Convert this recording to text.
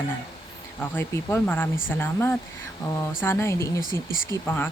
Okay people, maraming salamat. O, sana hindi niyo skip ang